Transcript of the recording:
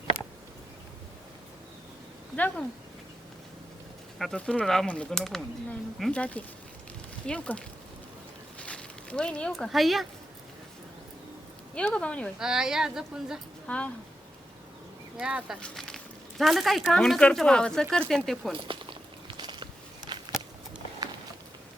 जाऊ का मग? आता तुला राह म्हणलं तर नको म्हणते. नाही नको. जाते. येऊ का वहिनी? येऊ का? हा या. येऊ का पाहुणे बाई? हा, या, जपून जा. हा हा. या आता. झालं काही काम ना फोन कर. तुमच्या भावाचं? करते ना ते फोन.